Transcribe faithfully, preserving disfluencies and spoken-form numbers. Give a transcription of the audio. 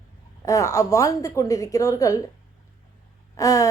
வாழ்ந்து கொண்டிருக்கிறவர்கள்.